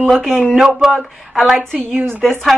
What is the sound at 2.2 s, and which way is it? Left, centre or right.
Speech, centre.